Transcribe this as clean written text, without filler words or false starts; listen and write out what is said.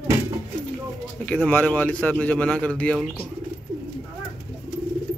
लेकिन हमारे वालिद साहब ने जो मना कर दिया उनको।